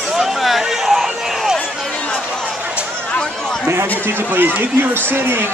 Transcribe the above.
May I have your attention, please? If you're sitting